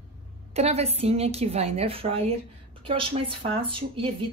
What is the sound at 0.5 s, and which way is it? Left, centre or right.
Speech, right.